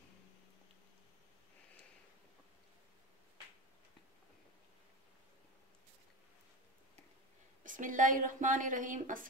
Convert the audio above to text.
बिस्मिल्लाहिर्रहमानिर्रहीम।